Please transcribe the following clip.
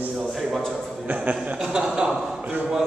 Hey, watch out for the there was.